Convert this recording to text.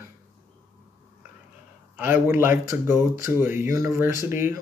I would like to go to a university.